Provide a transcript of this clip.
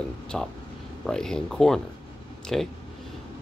Top right hand corner. Okay.